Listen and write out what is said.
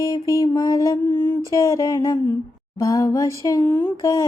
విమలం చరణం భవశంకర.